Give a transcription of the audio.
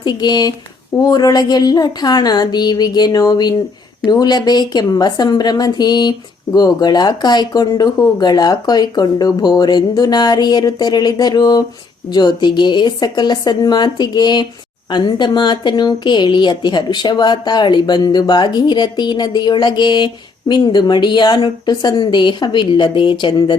ಊರೊಳಗೆಲ್ಲ ಠಾಣ ದೀವಿಗೆ ನೂಲಬೇಕೆಂಬ ಸಂಭ್ರಮಧಿ ಗೋಗಳ ಕಾಯ್ಕೊಂಡು ಹೂಗಳ ಕೊಯ್ಕೊಂಡು ಭೋರೆಂದು ನಾರಿಯರು ತೆರಳಿದರು ಜ್ಯೋತಿಗೆ ಸಕಲ ಸನ್ಮಾತಿಗೆ. ಅಂದ ಮಾತನು ಕೇಳಿ ಅತಿ ಹರುಷವ ತಾಳಿ ಬಂದು ಭಾಗೀರಥಿ ನದಿಯೊಳಗೆ ಮಿಂದು ಮಡಿಯ ನುಟ್ಟು ಸಂದೇಹವಿಲ್ಲದೆ ಚಂದ.